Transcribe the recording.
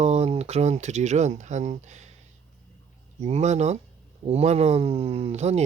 그런 드릴은 한 6만원, 5만원 선이.